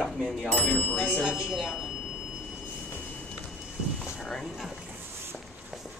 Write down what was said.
Document in the elevator for No, you have to research. get out now. All right. Okay.